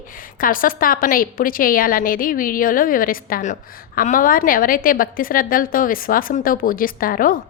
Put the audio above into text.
కలశ స్థాపన ఎప్పుడు చేయాలనేది వీడియోలో వివరిస్తాను. అమ్మవారిని ఎవరైతే భక్తి శ్రద్ధలతో విశ్వాసంతో పూజిస్తారో